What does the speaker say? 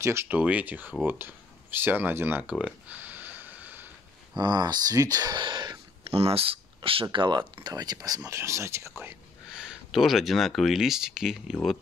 Тех, что у этих, вот, вся она одинаковая. Свит у нас шоколад. Давайте посмотрим, смотрите какой. Тоже одинаковые листики. И вот.